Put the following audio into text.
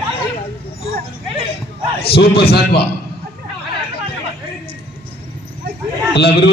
Super shot வா. நல்லா.